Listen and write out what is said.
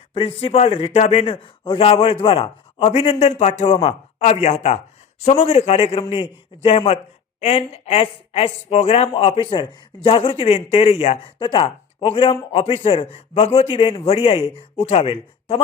Principal Ritaben Raval દ્વારા અભિનંદન પાઠવવામાં આવ્યા હતા. સમગ્ર કાર્યક્રમની જહેમત NSS programme officer જાગૃતિબેન તેરૈયા તથા પ્રોગ્રામ ઓફિસર ભગવતીબેન વડિયાએ ઉઠાવેલ. તમામ.